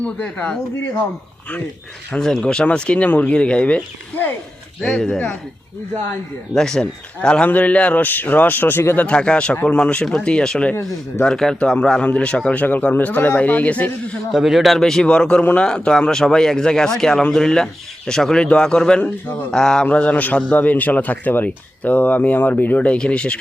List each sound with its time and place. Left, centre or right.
0.0 s a man's voice: centre
2.1 s a man's voice: centre
6.5 s a man's voice: centre; by 8.8 s left
9.0 s a man's voice: centre
14.3 s a man's voice: centre